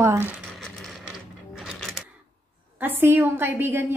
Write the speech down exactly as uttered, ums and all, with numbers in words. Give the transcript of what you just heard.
Kasi yung kaibigan niya.